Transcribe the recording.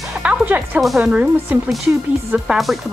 Applejack's telephone room was simply two pieces of fabric for